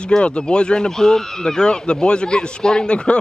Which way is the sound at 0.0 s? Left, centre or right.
Left.